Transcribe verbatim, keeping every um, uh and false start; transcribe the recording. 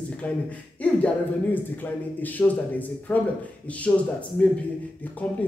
Declining. If their revenue is declining, it shows that there is a problem. It shows that maybe the company